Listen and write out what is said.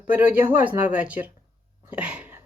Переодяглась на вечір.